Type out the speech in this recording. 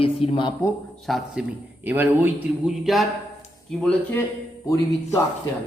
এসির মাপও 7 সেমি। এবারে ওই ত্রিভুজটার কি বলেছে? পরিবৃত্ত আঁকতে হবে।